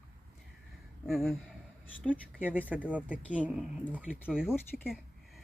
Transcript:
Штучок я висадила в такі двохлітрові горщики.